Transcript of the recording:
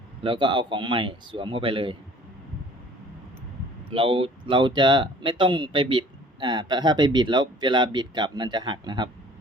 แล้วก็เอาของใหม่สวมเข้าไปเลย เราจะไม่ต้องไปบิดถ้าไปบิดแล้วเวลาบิดกลับมันจะหักนะครับ